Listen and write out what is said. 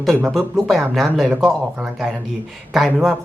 ตื่นมาปุ๊บลุกไปอาบน้ำเลยแล้วก็ออกกำลังกายทันที กลายเป็นว่า